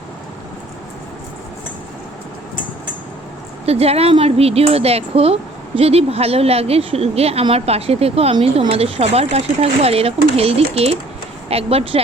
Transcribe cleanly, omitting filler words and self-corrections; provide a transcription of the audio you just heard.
তো যারা আমার ভিডিও দেখো, যদি ভালো লাগে আমার পাশে থেকো, আমি তোমাদের সবার পাশে থাকবো। আর এরকম হেলদি কেক একবার ট্রাই।